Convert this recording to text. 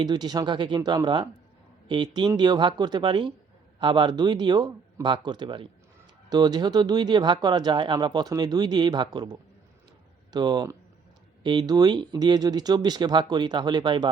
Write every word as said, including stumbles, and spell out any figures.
এই দুইটি সংখ্যাকে কিন্তু আমরা এই তিন দিয়েও ভাগ করতে পারি, আবার দুই দিয়েও ভাগ করতে পারি। তো যেহেতু দুই দিয়ে ভাগ করা যায়, আমরা প্রথমে দুই দিয়েই ভাগ করব। তো এই দুই দিয়ে যদি চব্বিশকে ভাগ করি তাহলে পাই।